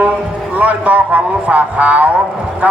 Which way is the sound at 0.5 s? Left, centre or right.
Right.